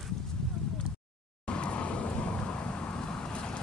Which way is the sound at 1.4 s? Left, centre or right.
Left.